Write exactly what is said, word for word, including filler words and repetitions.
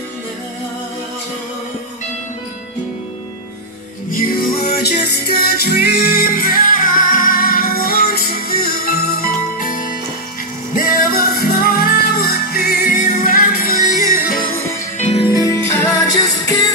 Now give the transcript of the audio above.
Now. You were just a dream that I once knew. Never thought I would be right for you. I just can't.